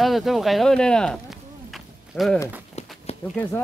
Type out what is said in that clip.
Tuaj mus nqes lawm nej na.